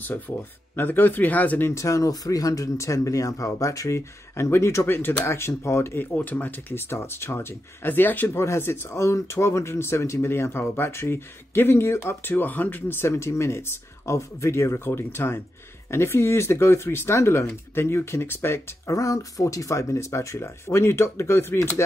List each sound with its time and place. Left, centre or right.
0.3 s speech: left
0.7 s speech: left
1.7 s speech: left
6.1 s speech: left
8.4 s speech: left
18.9 s speech: left